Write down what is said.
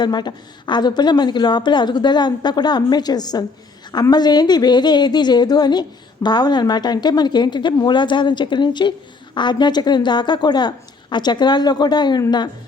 అనమాట. ఆ రూపంలో మనకి లోపల అరుగుదల అంతా కూడా అమ్మే చేస్తుంది. అమ్మ లేనిది వేరే ఏది లేదు అని భావన అనమాట. అంటే మనకి ఏంటంటే మూలాధారం చక్రం నుంచి ఆజ్ఞాచక్రం దాకా కూడా ఆ చక్రాల్లో కూడా ఉన్న.